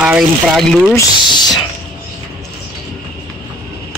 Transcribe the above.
Aking frog lures.